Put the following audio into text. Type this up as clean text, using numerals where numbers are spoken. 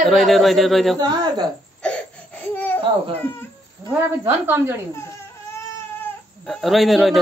रोइदेऊ रोइदेऊ रोइदेऊ। रोएपछि झन् कमजोरी हुन्छ। रोइदेऊ रोइदेऊ।